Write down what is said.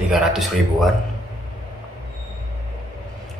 300 ribuan.